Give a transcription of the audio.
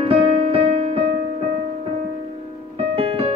(no speech)